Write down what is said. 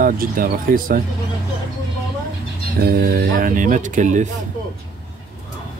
جدا رخيصة، يعني ما تكلف.